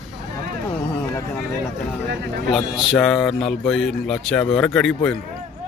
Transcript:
1,40,000, 1,45,000. 1,40,000, 1,50,000 వరకు అడిగిపోయినరు.